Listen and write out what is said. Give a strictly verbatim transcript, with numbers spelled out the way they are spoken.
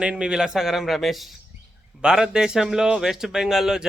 నేను మీ విలాసాగరం రమేష్. భారతదేశంలో వెస్ట్ బెంగాల్లో.